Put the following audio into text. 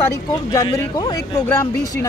तारीख को, जनवरी को एक प्रोग्राम भी श्रीनगर।